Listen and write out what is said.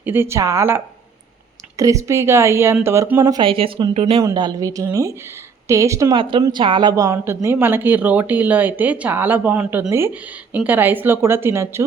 ఇది చాలా క్రిస్పీగా అయ్యేంత వరకు మనం ఫ్రై చేసుకుంటూనే ఉండాలి వీటిని. టేస్ట్ మాత్రం చాలా బాగుంటుంది. మనకి రోటీలో అయితే చాలా బాగుంటుంది. ఇంకా రైస్లో కూడా తినచ్చు.